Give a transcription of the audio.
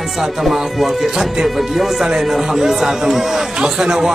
ساتم، خو حقیقت دی پکې یو سړی نر هم نه ساتم. بخښنه.